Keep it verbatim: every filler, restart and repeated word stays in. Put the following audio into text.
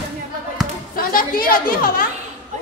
Son dos tiros, dijo, ¿va?